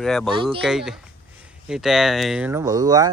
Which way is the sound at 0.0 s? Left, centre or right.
Centre.